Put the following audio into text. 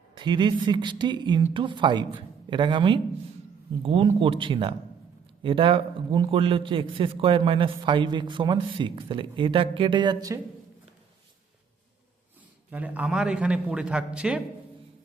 360 into 5। এটাকে আমি গুণ করছি না, এটা গুণ করলে হচ্ছে x square minus 5 x সমান 6। তাহলে এটা কেটে যাচ্ছে, তাহলে আমার এখানে পড়ে থাকছে।